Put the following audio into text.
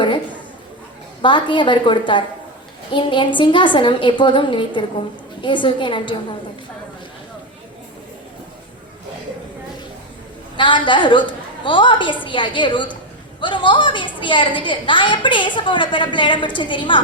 ஒரு வாக்கை அவர் கொடுத்தார். என் சிங்காசனம் எப்போதும் நிலைத்திருக்கும். இயேசுக்கே நன்றி உண்டாவதாக. நான் தான் ரூத், மோவாபிய ஸ்திரீயாகிய ரூத். ஒரு மோவாபிய ஸ்திரீயா இருந்துட்டு நான் எப்படி ஏசப்பாவோட பிறப்புல இடம் பிடிச்சேன் தெரியுமா?